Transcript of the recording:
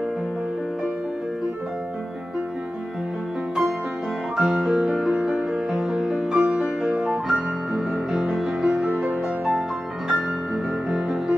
(no speech)